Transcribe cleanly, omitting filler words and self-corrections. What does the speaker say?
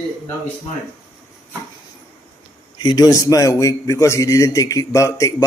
Now it's mine. He don't smile because he didn't take bath.